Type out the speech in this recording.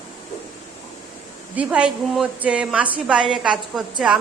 দিভাই ঘুমোচ্ছে, মাসি বাইরে কাজ করছে।